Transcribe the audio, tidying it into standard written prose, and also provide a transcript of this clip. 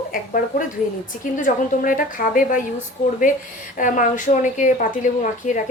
একবার করে ধুয়ে নিচ্ছি। কিন্তু যখন তোমরা এটা খাবে বা ইউজ করবে, মাংস অনেকে পাতিলেবু মাখিয়ে রাখে।